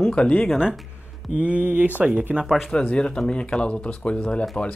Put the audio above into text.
Nunca liga, né? E é isso aí. Aqui na parte traseira também aquelas outras coisas aleatórias.